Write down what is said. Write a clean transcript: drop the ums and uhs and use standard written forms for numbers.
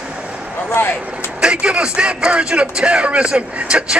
All right. They give us their version of terrorism to